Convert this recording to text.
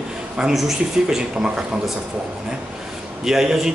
Mas não justifica a gente tomar cartão dessa forma, né? E aí a gente